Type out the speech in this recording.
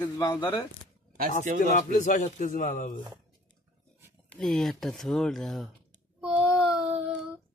KG মাল ধরে, আজকে মাপলে 6-7 কেজি মাল হবে। এই একটা থোড় দাও।